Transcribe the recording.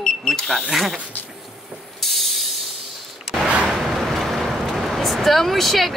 Muito caro. Estamos chegando.